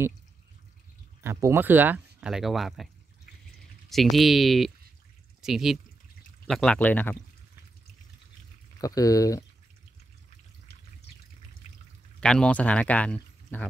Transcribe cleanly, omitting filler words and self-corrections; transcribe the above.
ปลูกมะเขืออะไรก็ว่าไป สิ่งที่ หลักๆเลยนะครับ ก็คือ การมองสถานการณ์นะครับ